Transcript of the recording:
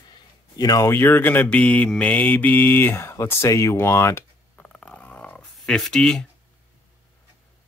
You know, you're going to be maybe, let's say you want 50.